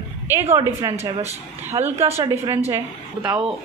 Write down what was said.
एक और डिफरेंस है, बस हल्का सा डिफरेंस है, बताओ।